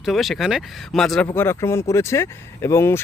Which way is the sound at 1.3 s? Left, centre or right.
Left.